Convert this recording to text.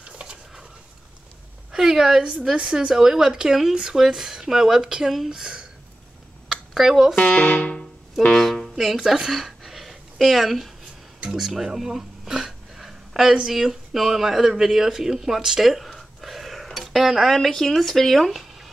Hey guys, this is OA Webkinz with my Webkinz Grey Wolf. Whoops, name Seth. And this is my Yamaha. As you know in my other video if you watched it. And I'm making this video.